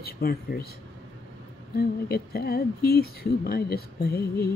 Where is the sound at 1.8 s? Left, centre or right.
Left.